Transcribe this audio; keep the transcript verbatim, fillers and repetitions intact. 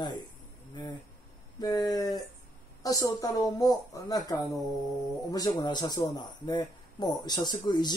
ない。ね。で、麻生太郎もなんかあの面白くなさそうなね、もう早速いじ